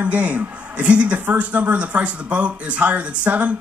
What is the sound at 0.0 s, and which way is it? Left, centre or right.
A man's voice, right.